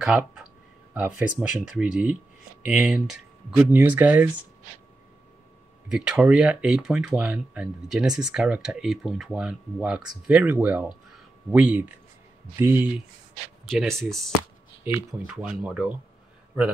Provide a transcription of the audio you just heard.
Cap Face Motion 3D. And good news, guys, Vectoria 8.1 and the Genesis character 8.1 works very well with the Genesis 8.1 model, rather